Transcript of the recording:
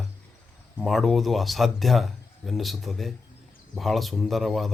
ಮಾಡುವುದು ಅಸಾಧ್ಯವೆನ್ನಿಸುತ್ತದೆ. ಬಹಳ ಸುಂದರವಾದ.